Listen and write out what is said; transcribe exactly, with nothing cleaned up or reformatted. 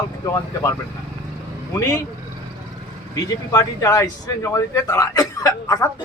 জমা দিতে পারবেন না। উনি বিজেপি পার্টি যারা এসেছিলেন জমা দিতে, তারা আটাত্তর।